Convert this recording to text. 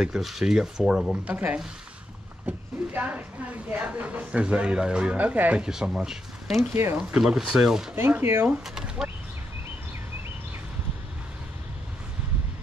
Take those two. You got four of them. Okay. You got it, kind of gather this. Here's the 8 I owe you. Okay. Thank you so much. Thank you. Good luck with the sale. Thank you.